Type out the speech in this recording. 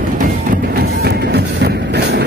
(no speech)